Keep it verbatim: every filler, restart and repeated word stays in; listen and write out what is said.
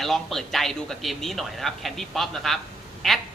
ลองเปิดใจดูกับเกมนี้หน่อยนะครับ Candy Pop นะครับ at.